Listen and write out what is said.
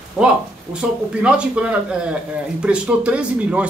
Ó, o Pinotti, quando emprestou 13 milhões.